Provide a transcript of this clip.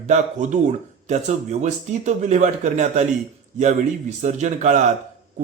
खड्डा खोदून त्याचं व्यवस्थित विल्हेवाट करण्यात आली. यावेळी विसर्जन काळात.